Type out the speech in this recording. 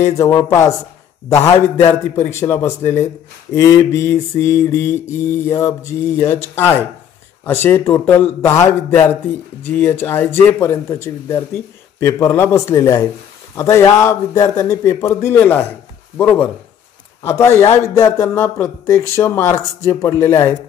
जवळपास 10 विद्यार्थी परीक्षेला बसलेले आहेत. A B C D E F G H I असे टोटल 10 विद्यार्थी, GHIJ पर्यंतचे विद्यार्थी पेपरला बसलेले आहेत. आता या विद्यार्थ्यांनी पेपर दिलेला आहे, बरोबर. आता या विद्यार्थ्यांना प्रत्यक्ष मार्क्स जे पडलेले आहेत.